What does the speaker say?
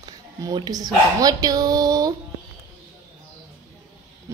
मोटू से सुनता, मोटू।